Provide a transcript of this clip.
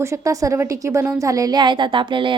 शकता सर्व टिक्की बनवून झालेले आहेत. आता आपल्याला.